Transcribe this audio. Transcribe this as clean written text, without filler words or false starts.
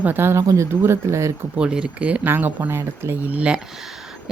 பார்த்தா அதெல்லாம் கொஞ்சம் தூரத்தில் இருக்குது போல் இருக்குது. நாங்கள் போன இடத்துல இல்லை.